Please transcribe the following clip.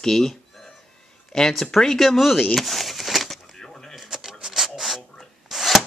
And it's a pretty good movie.